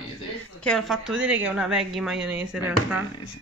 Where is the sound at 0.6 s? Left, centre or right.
Centre.